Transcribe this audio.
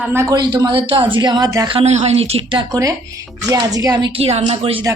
রান্না করেছি তোমাদের তো আজকে আমার দেখানোই হয়নি ঠিকঠাক করে যে আজকে আমি কি রান্না করেছি।